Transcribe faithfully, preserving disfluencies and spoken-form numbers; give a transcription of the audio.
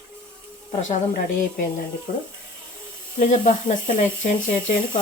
ప్రసాదం రెడీ అయిపోయిందండి ఇప్పుడు. ప్లీజ్ అబ్బా, నచ్చితే లైక్ చేయండి, షేర్ చేయండి.